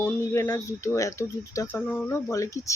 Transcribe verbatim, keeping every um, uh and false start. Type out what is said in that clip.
ও নিবে না জুতো, এত জুতো দেখানো হলো, বলে কি।